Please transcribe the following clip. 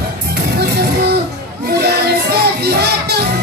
Pucuku muda bersedih.